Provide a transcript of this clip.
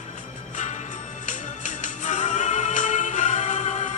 Till tomorrow.